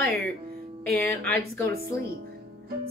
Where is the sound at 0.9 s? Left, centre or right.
Centre.